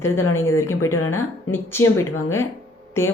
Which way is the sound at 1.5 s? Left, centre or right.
Centre.